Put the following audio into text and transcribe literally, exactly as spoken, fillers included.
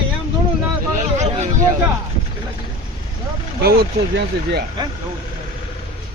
એમ થોડું ના. ચૌદસો જ્યાંસી જ્યાં.